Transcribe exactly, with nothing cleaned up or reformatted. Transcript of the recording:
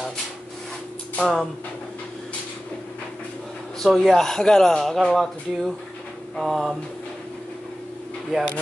Um, so yeah, I got a, I got a lot to do. Um, yeah.